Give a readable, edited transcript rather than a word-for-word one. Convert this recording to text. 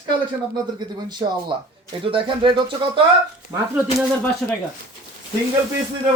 Collection আপনাদেরকে দিব ইনশাআল্লাহ। একটু দেখেন, রেট হচ্ছে কত? মাত্র 3500 টাকা। সিঙ্গেল পিস নিতে।